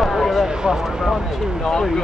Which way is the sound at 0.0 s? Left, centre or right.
Centre.